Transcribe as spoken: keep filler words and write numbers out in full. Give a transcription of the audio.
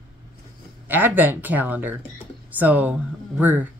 Advent calendar. So we're